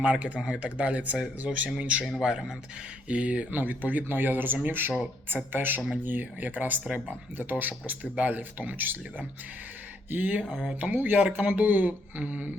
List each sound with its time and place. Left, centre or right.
0.0 s speech: right
1.5 s speech: centre
1.8 s speech: right
10.4 s speech: centre
10.8 s speech: right